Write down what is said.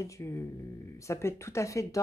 Ça peut être tout à fait.